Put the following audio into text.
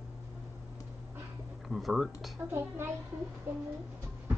Vert. Okay, now you can spin me.